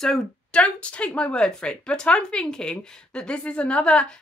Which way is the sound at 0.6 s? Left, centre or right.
Left.